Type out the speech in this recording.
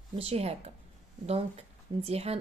ماشي هكا. Donc امتحان.